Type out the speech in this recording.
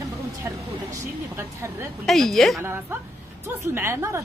كنبغيو نتحركوا داكشي اللي بغات تحرك ولا على راسها تواصل معنا. راه.